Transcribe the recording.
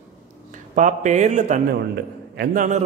അപ്പോൾ ആ പേരിൽ തന്നെ ഉണ്ട് എന്താണ്.